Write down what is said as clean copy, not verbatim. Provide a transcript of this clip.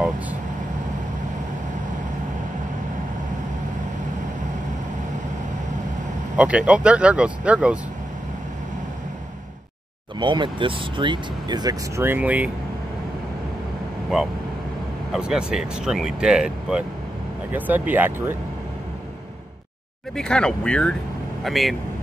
Okay, oh, there goes, there goes. The moment this street is extremely, well, I was going to say extremely dead, but I guess that'd be accurate. It'd be kind of weird. I mean,